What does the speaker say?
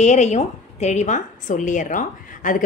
பேரையும் தெளிவாக சொல்லிடுறோம். அதுக்கு.